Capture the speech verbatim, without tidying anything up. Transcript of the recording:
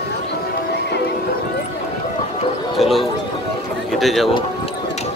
চলো হেঁটে যাব।